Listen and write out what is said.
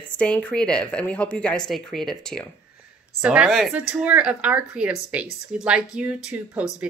Staying creative, and we hope you guys stay creative too. So that's a tour of our creative space. We'd like you to post